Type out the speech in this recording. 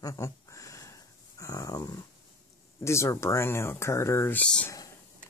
These are brand new Carter's.